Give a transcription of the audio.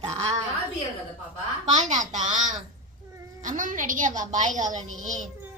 పాలు తాగుతా? అమ్మమ్మని అడిగావా బాయ్ కావాలని?